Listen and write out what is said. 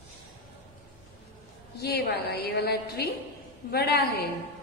ये वाला ट्री बड़ा है।